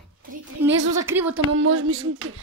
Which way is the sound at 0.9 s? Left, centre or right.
Centre.